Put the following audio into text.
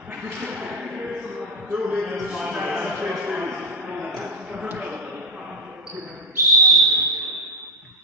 2 hits, 15.